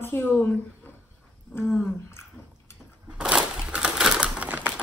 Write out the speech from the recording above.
You.